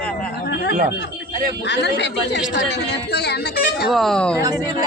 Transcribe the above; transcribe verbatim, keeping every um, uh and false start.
అందరూ పెట్టించేసుకోండి. ఎంతో ఎండకి. వావ్.